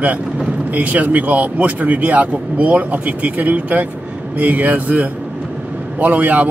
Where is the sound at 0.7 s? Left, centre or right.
Right.